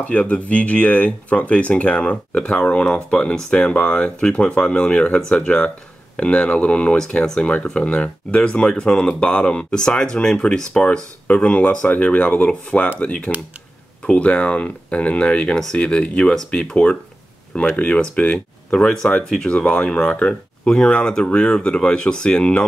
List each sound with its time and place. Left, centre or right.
0.1 s speech: left